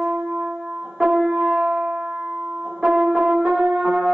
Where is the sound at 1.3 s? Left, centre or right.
Centre.